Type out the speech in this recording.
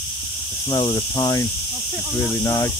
The smell of the pine is really nice.